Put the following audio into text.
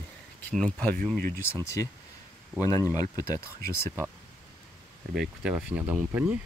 Qui ne l'ont pas vu au milieu du sentier. Ou un animal peut-être, je sais pas. Eh ben écoutez, elle va finir dans mon panier.